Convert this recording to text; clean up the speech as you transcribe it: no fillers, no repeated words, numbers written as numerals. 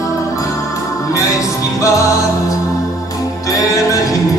Mi-ai schimbat temelia.